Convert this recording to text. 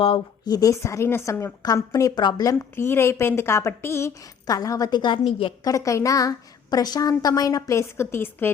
Wow, ఇదే సరైన సమయం. Company problem clear అయిపోయింది కాబట్టి కళావతి గారిని ఎక్కడికైనా ప్రశాంతమైన ప్లేస్కు తీసుకువెళ్ళి.